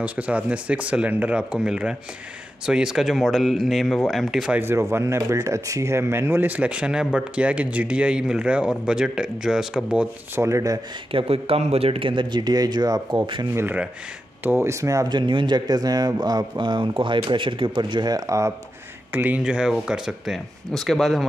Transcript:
उसके साथ में 6 सिलेंडर आपको मिल रहा है। सो इसका जो मॉडल नेम है वो MT501 है। बिल्ट अच्छी है, मैनुअल सिलेक्शन है, बट क्या है कि GDI मिल रहा है और बजट जो है उसका बहुत सॉलिड है कि आपको एक कम बजट के अंदर GDI जो है आपको ऑप्शन मिल रहा है। तो इसमें आप जो न्यू इंजेक्टर्स हैं आप उनको हाई प्रेशर के ऊपर जो है आप क्लीन जो है वो कर सकते हैं। उसके बाद हम।